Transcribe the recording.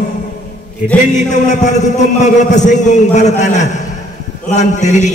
Ke denni tau la palatu tombang la pasenggong bala tana lan te lili'